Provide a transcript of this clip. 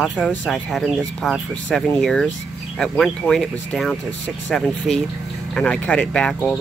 Pothos I've had in this pot for 7 years. At one point it was down to 6-7 feet, and I cut it back all